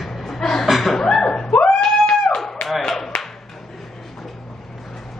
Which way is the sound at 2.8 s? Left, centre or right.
Centre.